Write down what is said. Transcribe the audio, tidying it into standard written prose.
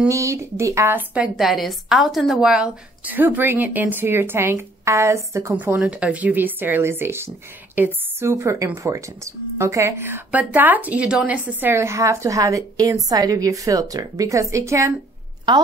Need the aspect that is out in the wild to bring it into your tank as the component of UV sterilization. It's super important, okay? But that you don't necessarily have to have it inside of your filter because it can